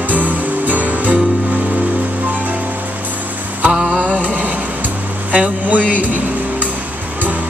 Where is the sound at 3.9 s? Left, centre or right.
Right.